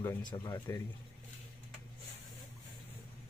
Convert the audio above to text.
Doon sa battery.